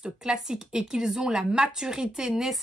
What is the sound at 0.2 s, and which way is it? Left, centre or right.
Speech, centre.